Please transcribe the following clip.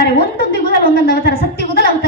ಒಂದೊಂದು ಯುಗದಲ್ಲಿ ಒಂದೊಂದು ಅವತಾರ, ಸತ್ಯಯುಗದಲ್ಲಿ ಅವತಾರ.